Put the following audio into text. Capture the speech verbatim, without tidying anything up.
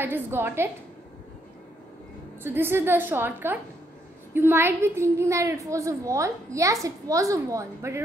I just got it. So this is the shortcut. You might be thinking that it was a wall. Yes, it was a wall, but it